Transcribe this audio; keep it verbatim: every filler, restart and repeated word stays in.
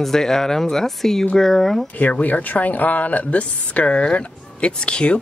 Wednesday Addams, I see you, girl. Here we are trying on this skirt. It's cute.